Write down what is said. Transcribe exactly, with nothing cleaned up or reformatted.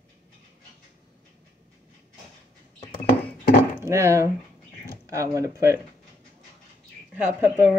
Now I want to put hot pepper.